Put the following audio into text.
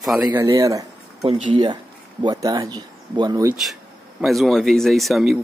Fala aí, galera, bom dia, boa tarde, boa noite. Mais uma vez aí seu amigo.